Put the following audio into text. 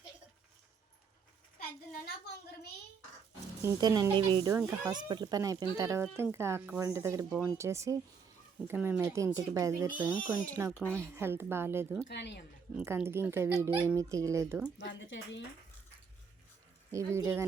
ఇంతేనండి వీడియో. ఇంకా హాస్పిటల్ పని అయిపోయిన తర్వాత ఇంకా అక్క వంటి దగ్గర భోజనం చేసి ఇంకా మేమైతే ఇంటికి బయలుదేరిపోయాం. కొంచెం నాకు హెల్త్ బాగాలేదు, ఇంకా అందుకే ఇంకా వీడియో ఏమీ తీయలేదు. ఈ వీడియో.